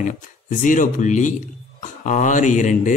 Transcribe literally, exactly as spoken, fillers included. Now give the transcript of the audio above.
Zero புள்ளி ஆறு இரண்டு.